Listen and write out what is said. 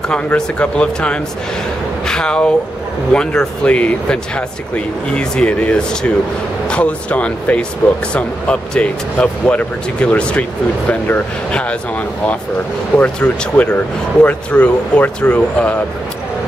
Congress a couple of times, how wonderfully, fantastically easy it is to post on Facebook some update of what a particular street food vendor has on offer, or through Twitter, or through